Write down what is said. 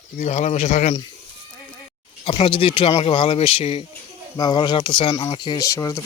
যদি ভালোবেসে থাকেন, আপনারা যদি একটু আমাকে ভালোবেসে বা ভালোবাসে রাখতে চান, আমাকে সেবা।